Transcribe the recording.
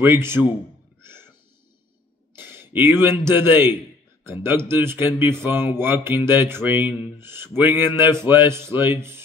Brake shoes. Even today, conductors can be found walking their trains, swinging their flashlights,